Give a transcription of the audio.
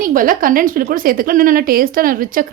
பதிலாக condense milk கூட சேர்த்துக்கலாம். இன்னும் நல்லா டேஸ்ட்டாக ரிச்சாக.